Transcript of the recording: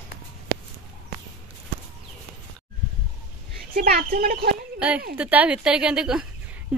ସେ ବାଥରୁମ ଖୋଲା। ତୁ ତା ଭିତରେ କେମିତି?